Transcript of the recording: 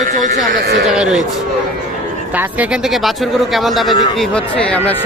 চলছে, আমরা সে জায়গায় রয়েছি। তা আজকে এখান থেকে বাছুর গরু কেমন দামে বিক্রি হচ্ছে আমরা।